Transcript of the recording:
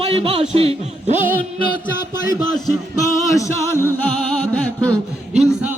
বাসি, ধন্য চাপাইবাসী, মাশাআল্লাহ দেখো। ইনসাফ।